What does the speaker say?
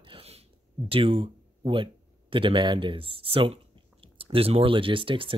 do what the demand is. So there's more logistics.